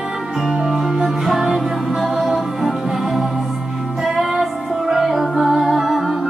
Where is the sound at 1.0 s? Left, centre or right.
Centre.